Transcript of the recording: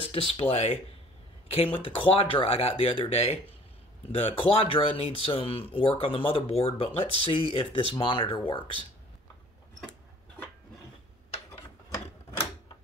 Display came with the Quadra I got the other day. The Quadra needs some work on the motherboard, but let's see if this monitor works.